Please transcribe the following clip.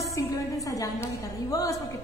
Simplemente ensayando guitarra y voz, porque